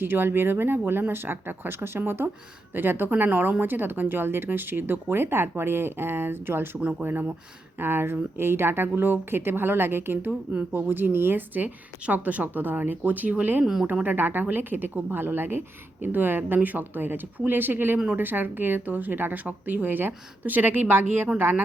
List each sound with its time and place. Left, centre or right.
0.0 s speech: right
10.5 s speech: right
10.8 s speech: right